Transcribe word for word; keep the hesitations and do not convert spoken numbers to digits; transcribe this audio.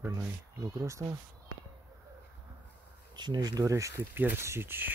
Pe noi lucrul ăsta. Cine își dorește piersici.